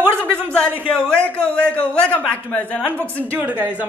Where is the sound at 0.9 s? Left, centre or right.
Centre.